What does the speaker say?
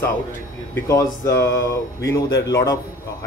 Out because we know that a lot of